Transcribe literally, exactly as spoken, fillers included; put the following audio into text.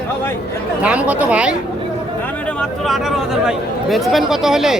দাম কত ভাই? দাম এটা মাত্র আঠারো হাজার ভাই। বেচবেন কত হলে?